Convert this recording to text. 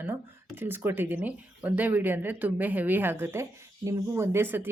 ನಾನು ತಿಳಿಸ್ಕೊಟ್ಟಿದ್ದೀನಿ. ಒಂದೇ ವಿಡಿಯೋ ಅಂದರೆ ತುಂಬ ಹೆವಿ ಆಗುತ್ತೆ ನಿಮಗೂ ಒಂದೇ ಸತಿ.